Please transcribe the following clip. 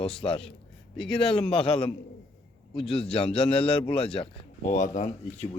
Dostlar. Bir girelim bakalım ucuzcu amca neler bulacak. Ovadan 2.